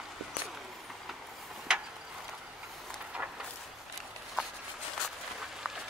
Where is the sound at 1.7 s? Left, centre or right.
Centre.